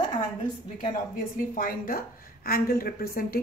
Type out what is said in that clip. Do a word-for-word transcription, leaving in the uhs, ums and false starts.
Angles, we can obviously find the angle representing.